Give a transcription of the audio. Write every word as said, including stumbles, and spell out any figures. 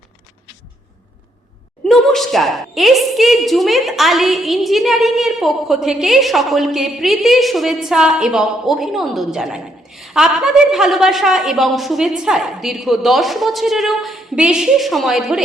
নমস্কার, S K Jumed Ali engineering এর পক্ষ থেকে সকলকে প্রীতি, শুভেচ্ছা এবং অভিনন্দন জানাই। আপনাদের ভালোবাসা এবং শুভেচ্ছায় দীর্ঘ দশ বছরেরও বেশি সময় ধরে।